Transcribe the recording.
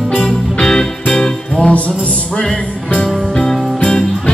Was in the spring.